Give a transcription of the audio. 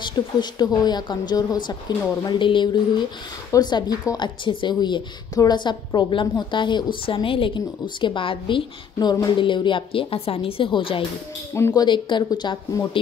पुष्ट हो या कमज़ोर हो, सबकी नॉर्मल डिलीवरी हुई और सभी को अच्छे से हुई है। थोड़ा सा प्रॉब्लम होता है उस समय, लेकिन उसके बाद भी नॉर्मल डिलीवरी आपकी आसानी से हो जाएगी। उनको देखकर कुछ आप।